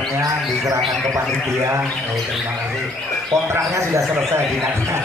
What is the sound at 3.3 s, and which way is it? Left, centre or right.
Speech, right.